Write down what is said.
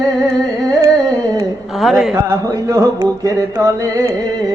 আহারে। ব্যথা হইল বুকের তলে।